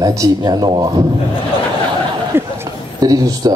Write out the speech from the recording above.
Najib, Anwar. Jadi Ustaz.